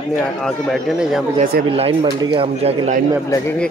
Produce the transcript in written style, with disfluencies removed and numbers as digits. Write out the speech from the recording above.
आके बैठ जाना। यहाँ पे जैसे अभी लाइन बन रही है, हम जाके लाइन में अब लगेंगे।